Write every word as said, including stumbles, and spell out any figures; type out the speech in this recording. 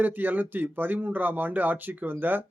ஆயிரத்தி எழுநூத்தி பதிமூன்றாம் ஆண்டு ஆட்சிக்கு வந்த.